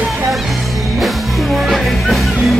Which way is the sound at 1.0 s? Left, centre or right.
Centre.